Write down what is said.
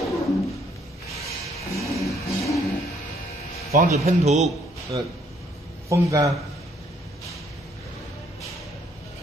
防止喷头，风干。